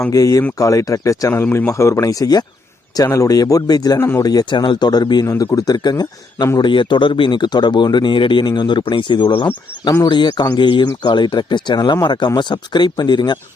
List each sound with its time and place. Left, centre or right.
0.1 s speech: left
1.5 s speech: left
3.9 s speech: left
4.2 s speech: left
5.5 s speech: left
6.6 s speech: left